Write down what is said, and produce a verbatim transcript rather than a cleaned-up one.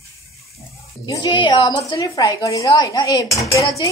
यो चाहिँ मजाले फ्राई गरेर होइन, ए भुटेर चाहिँ।